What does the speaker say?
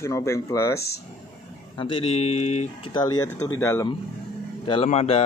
Obeng Plus. Nanti kita lihat itu di dalam. Dalam ada.